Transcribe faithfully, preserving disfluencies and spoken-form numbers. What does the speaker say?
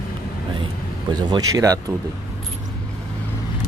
Aí, depois eu vou tirar tudo aí.